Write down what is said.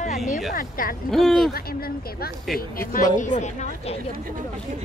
Là nếu mà trả không kịp á, em lên không kịp á thì ngày mai chị sẽ nói trả giùm cũng được.